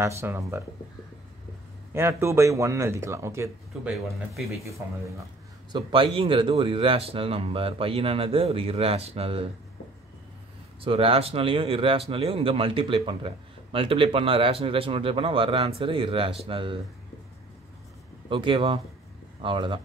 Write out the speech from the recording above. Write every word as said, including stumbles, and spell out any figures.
Rational number. ஏன்னா two by one எழுதிக்கலாம். Okay, two by ஒன்று B by Q form எழுதிக்கலாம். ஸோ பையங்கிறது ஒரு இர்ரேஷ்னல் நம்பர். பையனானது ஒரு இர்ரேஷ்னல். ஸோ ரேஷ்னலையும் இர்ரேஷ்னலையும் இங்கே மல்டிப்ளை பண்ணுறேன். மல்டிப்ளை பண்ணால் rational irrational multiply பண்ணால் வர்ற ஆன்சரு இர்ரேஷ்னல். ஓகேவா? அவ்வளோதான்.